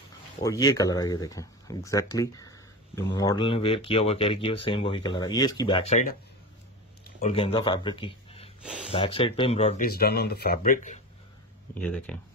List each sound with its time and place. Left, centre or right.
0.4 s speech: centre
7.2 s speech: centre
11.7 s speech: centre